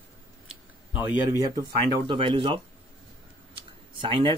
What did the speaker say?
Now here we have to find out the values of sin x.